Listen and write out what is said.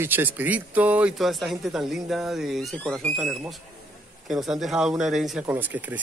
Y Chespirito y toda esta gente tan linda de ese corazón tan hermoso, que nos han dejado una herencia con los que crecimos.